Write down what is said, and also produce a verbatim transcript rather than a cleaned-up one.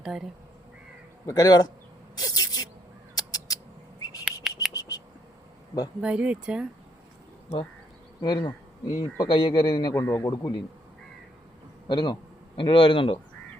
ബക്കാരി വാടാ. വാ. വരൂ വെച്ചാ. വാ, നീ വരുന്നോ? നീ ഇപ്പൊ കയ്യെ കയറി നിന്നെ കൊണ്ടുപോകാം, കൊടുക്കൂല ഇനി. വരുന്നോ? എന്റെ കൂടെ വരുന്നുണ്ടോ?